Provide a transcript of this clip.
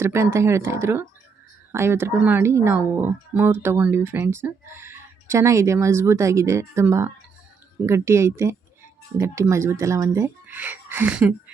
ರೂಪಾಯಿ ಅಂತ ಹೇಳ್ತಾಯಿದ್ರು. 50 ರೂಪಾಯಿ ಮಾಡಿ ನಾವು ಮೂರು ತೊಗೊಂಡ್ವಿ ಫ್ರೆಂಡ್ಸ್. ಚೆನ್ನಾಗಿದೆ, ಮಜ್ಬೂತಾಗಿದೆ, ತುಂಬ ಗಟ್ಟಿ ಐತೆ. ಗಟ್ಟಿ ಮಜ್ಬೂತೆಲ್ಲ ಒಂದೇ.